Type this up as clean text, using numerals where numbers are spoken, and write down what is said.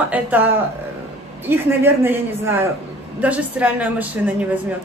Это их, наверное, я не знаю, даже стиральная машина не возьмет.